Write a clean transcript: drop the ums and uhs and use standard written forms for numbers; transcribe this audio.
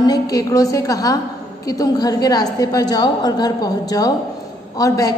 ने केकड़ों से कहा कि तुम घर के रास्ते पर जाओ और घर पहुंच जाओ और बैग।